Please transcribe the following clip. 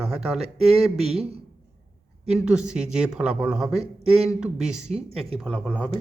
হয়, তাহলে A B into C যে ফলাফল হবে, এ into B C একই ফলাফল হবে।